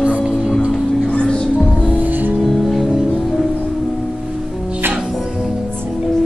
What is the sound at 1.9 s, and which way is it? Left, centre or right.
Music, right.